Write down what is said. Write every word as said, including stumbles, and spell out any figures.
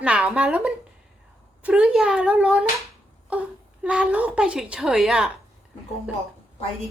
หนาวมาแล้วมัน ฟื้ยาแล้วร้อนแล้วเออลาโลกไปเฉยๆอ่ะ มันคงบอกไปดี